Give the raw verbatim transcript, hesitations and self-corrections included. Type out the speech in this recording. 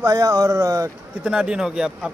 आया और कितना दिन हो गया आप?